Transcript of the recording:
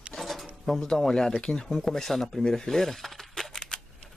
Vamos dar uma olhada aqui, né? Vamos começar na primeira fileira.